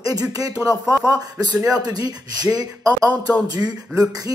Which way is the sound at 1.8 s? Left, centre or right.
Right.